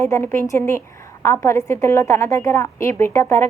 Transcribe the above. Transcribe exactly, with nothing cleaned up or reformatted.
లేదనిపించింది. ఆ పరిస్థితుల్లో తన దగ్గర ఈ బిడ్డ పెరగ.